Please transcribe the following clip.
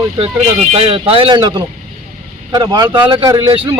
ఇక్కడ కాదు, థాయిలాండ్ అతను. కానీ వాళ్ళ తాలూకా రిలేషన్.